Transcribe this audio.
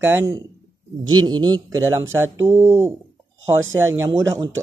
Gene ini ke dalam satu host cell yang mudah untuk